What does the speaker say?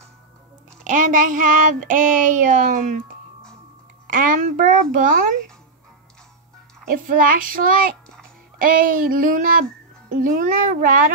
And I have a amber bone, a flashlight, a lunar rattle.